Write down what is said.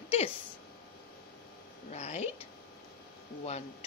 This. Right? 1,